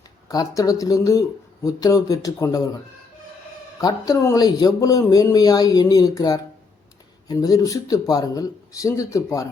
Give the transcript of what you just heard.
கர்த்தரிடத்திலிருந்து உத்தரவு பெற்றுக்கொண்டவர்கள். கர்த்தர் உங்களை எவ்வளவு மேன்மையாய் எண்ணியிருக்கிறார் என்பதை ருசித்து பாருங்கள், சிந்தித்து பாருங்கள்.